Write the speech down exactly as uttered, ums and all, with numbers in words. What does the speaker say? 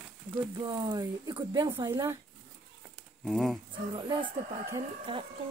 Good boy. I kut beng fai la. Ừ. Chho rawh le step ah khian.